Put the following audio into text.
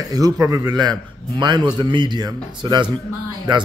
He'll probably be lamb. Mine was the medium, so that's